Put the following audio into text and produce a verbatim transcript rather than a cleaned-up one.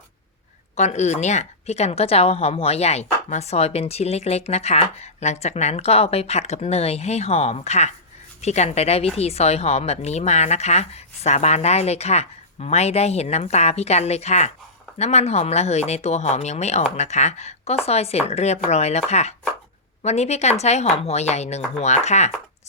ก่อนอื่นเนี่ยพี่กันก็จะเอาหอมหัวใหญ่มาซอยเป็นชิ้นเล็กๆนะคะ หลังจากนั้นก็เอาไปผัดกับเนยให้หอมค่ะ พี่กันไปได้วิธีซอยหอมแบบนี้มานะคะ สาบานได้เลยค่ะ ไม่ได้เห็นน้ำตาพี่กันเลยค่ะ น้ำมันหอมระเหยในตัวหอมยังไม่ออกนะคะ ก็ซอยเสร็จเรียบร้อยแล้วค่ะ วันนี้พี่กันใช้หอมหัวใหญ่หนึ่งหัวค่ะ